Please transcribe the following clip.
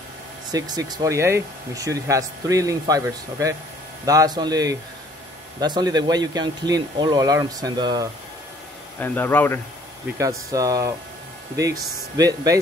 6640A. Make sure it has 3 link fibers. Okay, that's only the way you can clean all alarms and the router, because this